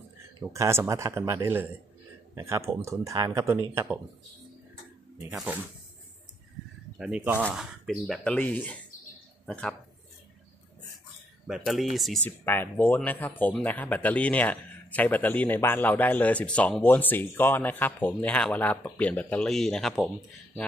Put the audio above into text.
ลูกค้าสามารถทักกันมาได้เลย นะครับผมทนทานครับตัวนี้ครับผม นี่ครับผม และนี่ก็เป็นแบตเตอรี่ นะครับ แบตเตอรี่ 48 โวลต์นะครับผมนะฮะแบตเตอรี่เนี่ยใช้แบตเตอรี่ในบ้านเราได้เลย 12 โวลต์ 4 ก้อนนะครับผมเนี่ยฮะเวลาเปลี่ยนแบตเตอรี่นะครับผม